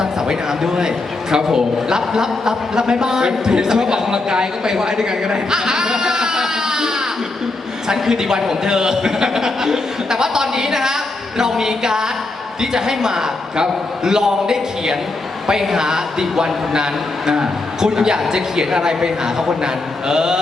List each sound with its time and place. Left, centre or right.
0.0 s a man's voice: right
8.1 s a man's voice: centre